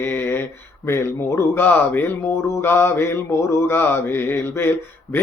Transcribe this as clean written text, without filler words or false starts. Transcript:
வேல் முருகா வேல் முருகா வேல் முருகா வேல் வேல்.